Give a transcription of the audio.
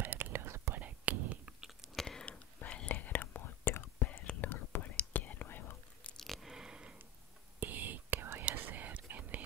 verlos por aquí. Me alegra mucho verlos por aquí de nuevo. ¿Y qué voy a hacer en